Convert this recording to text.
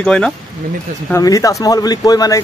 কয় ন? মিনি তাজমহল বুলি কৈ মানে।